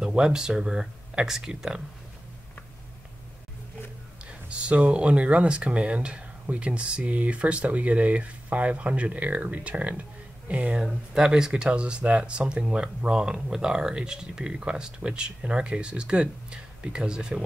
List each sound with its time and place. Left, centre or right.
0.0 s speech: centre
4.3 s speech: right
11.1 s speech: centre